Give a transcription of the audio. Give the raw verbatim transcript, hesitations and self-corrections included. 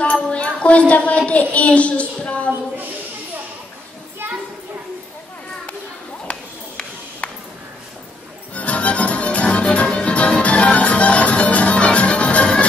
Якусь давайте іншу справу.